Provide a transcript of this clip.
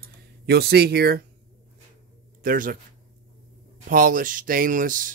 You'll see here, there's a polished stainless.